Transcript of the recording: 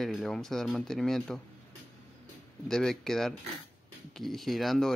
Y le vamos a dar mantenimiento. Debe quedar girando.